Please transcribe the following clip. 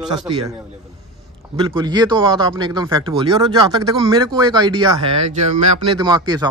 सस्ती है। बिल्कुल, ये तो बात आपने एकदम फैक्ट बोली। और जहाँ तक देखो मेरे को एक आइडिया है, जब मैं अपने दिमाग के हिसाब।